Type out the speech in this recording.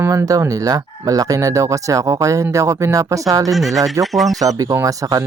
Naman daw nila. Malaki na daw kasi ako kaya hindi ako pinapasali nila. Joke lang. Sabi ko nga sa kanila.